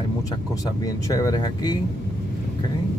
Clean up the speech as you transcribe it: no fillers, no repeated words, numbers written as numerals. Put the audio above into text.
Hay muchas cosas bien chéveres aquí. Okay.